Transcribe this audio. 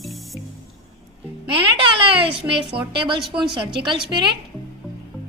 मैंने डाला है इसमें 4 tablespoon surgical spirit.